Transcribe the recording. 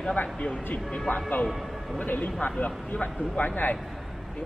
Các bạn điều chỉnh cái quả cầu cũng có thể linh hoạt được. Khi bạn cứng quá này thì.